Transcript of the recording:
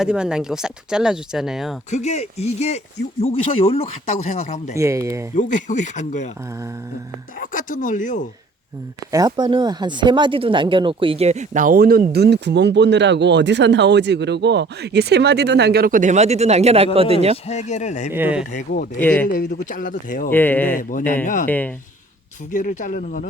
마디만 남기고 싹 툭 잘라줬잖아요. 그게 이게 여기서 여기로 갔다고 생각을 하면 돼. 예, 예. 요게 여기 간 거야. 아. 똑같은 원리요. 애 아빠는 한 세 마디도 남겨놓고 이게 나오는 눈 구멍 보느라고 어디서 나오지 그러고 이게 세 마디도 남겨놓고 네 마디도 남겨놨거든요. 이거를 세 개를 내비둬도 되고 네 개를 내비두고 잘라도 돼요. 근데 뭐냐면 두 개를 자르는 거는.